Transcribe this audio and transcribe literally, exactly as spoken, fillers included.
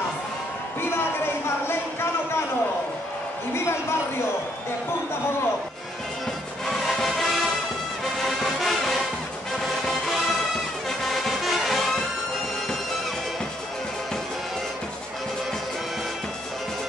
¡Viva Grey Marlene Cano Cano! ¡Y viva el barrio de Punta Fogón!